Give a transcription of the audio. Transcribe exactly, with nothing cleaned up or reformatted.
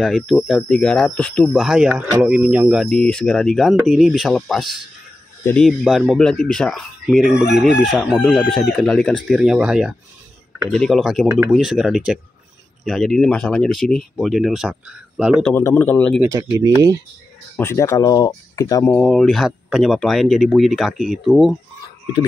Ya, itu L tiga ratus tuh bahaya kalau ininya nggak di segera diganti, ini bisa lepas. Jadi ban mobil nanti bisa miring begini, bisa mobil nggak bisa dikendalikan setirnya, bahaya. Ya, jadi kalau kaki mobil bunyi segera dicek. Ya, jadi ini masalahnya di sini, ball joint rusak. Lalu teman-teman kalau lagi ngecek gini, maksudnya kalau kita mau lihat penyebab lain jadi bunyi di kaki itu, itu bisa.